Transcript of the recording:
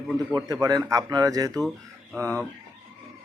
পর্যন্ত করতে পারেন। আপনারা যেহেতু।